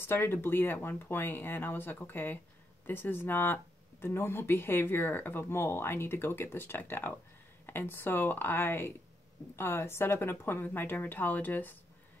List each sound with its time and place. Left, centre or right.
0.0 s speech: left